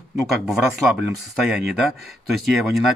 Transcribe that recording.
Ну, как бы в расслабленном состоянии, да, то есть я его не